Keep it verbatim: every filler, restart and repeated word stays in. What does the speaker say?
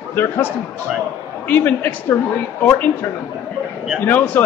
their customers, Right. even externally or internally. Yeah. You know, so.